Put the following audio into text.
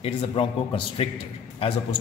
It is a bronchoconstrictor as opposed